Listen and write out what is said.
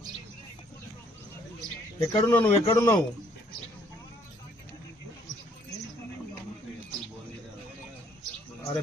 ఎక్కడున్నావు నువ్వు? ఎక్కడున్నావు? అరే.